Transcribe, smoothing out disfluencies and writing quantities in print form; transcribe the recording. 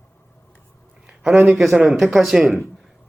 하나님께서는 택하신